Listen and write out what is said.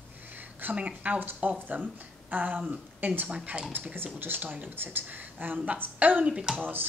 coming out of them into my paint, because it will just dilute it. That's only because